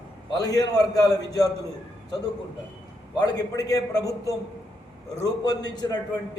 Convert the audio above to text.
బలహీన వర్గాల విద్యార్థులు చదువుకుంటారు. వాళ్ళకి ఇప్పటికే ప్రభుత్వం రూపొందించినటువంటి.